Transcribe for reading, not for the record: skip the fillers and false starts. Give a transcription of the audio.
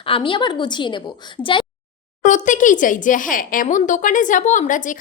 আমি আবার গুছিয়ে নেব। যাই, প্রত্যেকেই চাই যে হ্যাঁ, এমন দোকানে যাব আমরা।